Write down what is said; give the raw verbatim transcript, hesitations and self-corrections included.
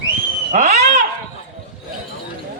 ఆ!